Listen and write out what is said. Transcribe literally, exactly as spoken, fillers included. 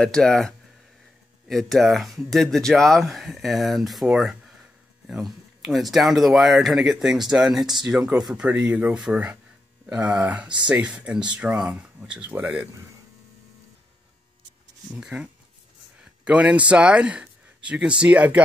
But uh, it uh, did the job, and for, you know, when it's down to the wire, trying to get things done, it's you don't go for pretty, you go for uh, safe and strong, which is what I did. Okay. Going inside, as you can see, I've got